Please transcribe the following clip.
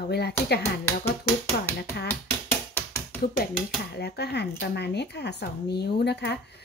เวลาที่จะหั่นเราก็ทุบก่อนนะคะ ทุบแบบนี้ค่ะ แล้วก็หั่นประมาณนี้ค่ะ 2 นิ้วนะคะ